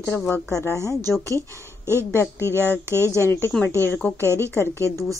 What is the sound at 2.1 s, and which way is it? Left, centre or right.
Speech, left.